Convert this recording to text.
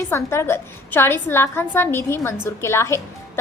अंतर्गत 40 लाखांचा निधी मंजूर केला आहे.